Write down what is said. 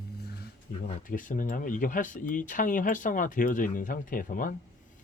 이건 어떻게 쓰느냐면 이게 이 창이 활성화 되어져 있는 상태에서만.